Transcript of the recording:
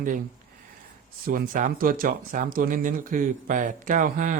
เอง ส่วน 3 ตัวเจาะ 3 ตัวเน้นๆก็คือ 8 9 5